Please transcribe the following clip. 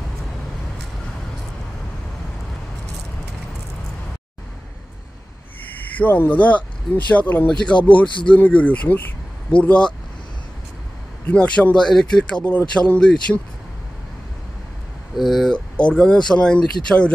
Şu anda da inşaat alanındaki kablo hırsızlığını görüyorsunuz. Burada dün akşam da elektrik kabloları çalındığı için organize sanayindeki çay ocağı.